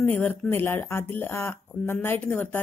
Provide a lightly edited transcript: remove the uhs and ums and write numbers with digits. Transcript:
നിവർത്തുന്നില്ല. അതിൽ നന്നായിട്ട് നിവർത്താതെ.